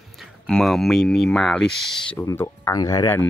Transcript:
Meminimalis untuk anggaran.